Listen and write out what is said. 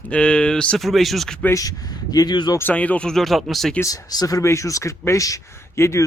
0545 797 34 68 0545.